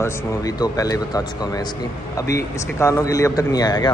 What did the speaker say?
बस मूवी तो पहले बता चुका हूँ मैं इसकी। अभी इसके कानों के लिए अब तक नहीं आया क्या?